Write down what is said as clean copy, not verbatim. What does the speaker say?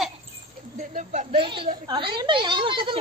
என்ன பண்ண வேண்டியதா இருக்கு. அவன் என்ன?